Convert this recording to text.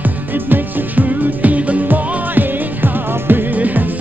It makes the truth even more incomprehensible.